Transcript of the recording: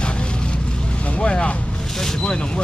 两尾啊，这一尾两尾。